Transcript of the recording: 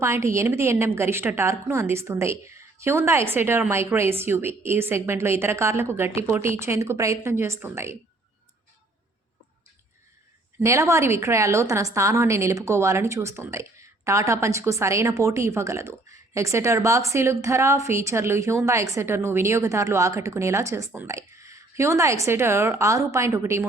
8 NM గరిష్ట టార్క్ను అందిస్తుంది. Hyundai excitor micro SUV ఈ సెగ్మెంట్లో ఇతర కార్లకు గట్టి పోటీ ఇచ్చేందుకు ప్రయత్నం చేస్తుంది. నెలవారీ విక్రయాల్లో తన స్థానాన్ని నిలుపుకోవాలని చూస్తుంది. టాటా పంచ్కు సరైన పోటీ ఇవ్వగలదు. Exeter boxy look, ధర, ఫీచర్లు హ్యూందా ఎక్సెటర్ను వినియోగదారులు ఆకట్టుకునేలా చేస్తుంది. Hyundai excitor 6.13.